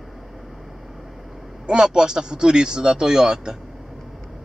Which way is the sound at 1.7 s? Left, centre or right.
Centre.